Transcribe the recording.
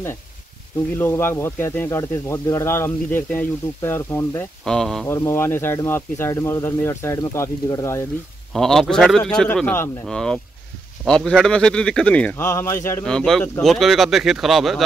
में, क्योंकि लोग बाग बहुत कहते हैं कि 38 बहुत बिगड़ रहा है, हम भी देखते हैं यूट्यूब पे और फोन पे। हाँ। और मवाने साइड में, आपकी साइड में और उधर मेरठ साइड में काफ़ी बिगड़ रहा है अभी। हाँ, आपकी साइड में क्षेत्र में, हाँ, आपकी साइड में से इतनी दिक्कत नहीं है। हाँ, हमारी साइड में बहुत कभी एक आधे खेत खराब है।